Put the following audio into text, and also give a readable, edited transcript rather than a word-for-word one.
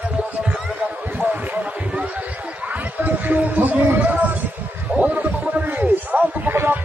Untuk memberi satu kemenangan.